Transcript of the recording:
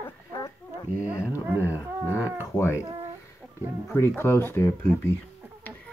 Yeah, I don't know. Not quite. Getting pretty close there, Poopy.